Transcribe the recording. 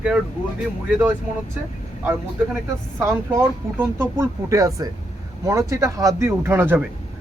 Carat gold দিয়ে মুড়িয়ে দেওয়া হয়েছে মনে হচ্ছে। আর মধ্যেখানে একটা সানফ্লাওয়ার ফুটন্ত ফুল ফুটে আছে, মনে হচ্ছে এটা হাত দিয়ে উঠানো যাবে।